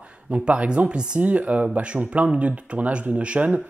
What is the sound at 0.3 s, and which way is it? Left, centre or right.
Speech, right.